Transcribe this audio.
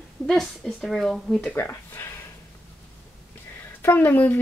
This is the real lithograph. From the movie.